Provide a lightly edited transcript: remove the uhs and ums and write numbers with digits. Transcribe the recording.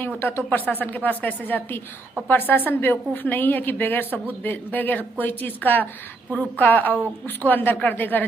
नहीं होता तो प्रशासन के पास कैसे जाती? और प्रशासन बेवकूफ़ नहीं है कि बगैर सबूत, बगैर कोई चीज़ का प्रूफ का उसको अंदर कर देगा।